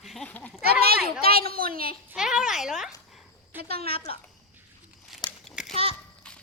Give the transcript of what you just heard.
ก็แม่อยู่ใกล้น้ำมนต์ไง ได้เท่าไหร่แล้วนะ ไม่ต้องนับหรอก ถ้า